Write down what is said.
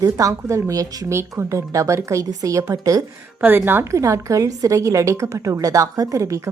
தாக்குதல் முயற்சி மேற்கொண்ட நபர் கைது செய்யப்பட்டு 14 நாட்கள் சிறையில் அடைக்கப்பட்டுள்ளதாக தெரிவிக்கப்பட்டுள்ளது.